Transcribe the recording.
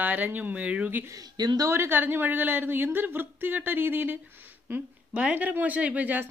കരഞ്ഞു മെഴുകി, എന്തോ ഒരു കരഞ്ഞു മെഴുകലായിരുന്നു, എന്തൊരു വൃത്തികെട്ട രീതിയിൽ. ഭയങ്കര മോശമായി പോയി.